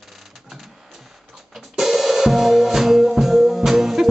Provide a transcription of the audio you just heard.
(no speech)